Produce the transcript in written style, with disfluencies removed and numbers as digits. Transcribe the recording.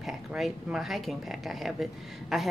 Pack, right? My hiking pack. I have it.